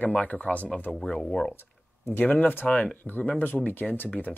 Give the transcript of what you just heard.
A microcosm of the real world. Given enough time, group members will begin to be themselves.